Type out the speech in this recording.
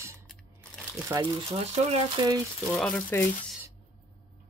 If I use my solar paste or other pastes.